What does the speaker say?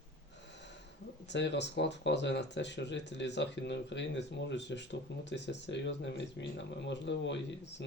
Цей розклад вказує на те, що жителі Західної України зможуть зіштовхнутися з серйозними змінами, можливо, й з.